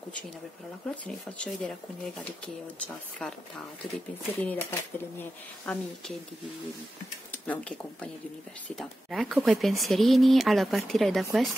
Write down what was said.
Cucina, preparo la colazione, vi faccio vedere alcuni regali che ho già scartato, dei pensierini da parte delle mie amiche nonché compagne di università. Ecco qua i pensierini. Allora, partirei da questo.